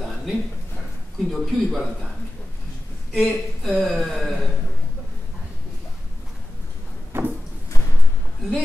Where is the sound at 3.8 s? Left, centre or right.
Centre.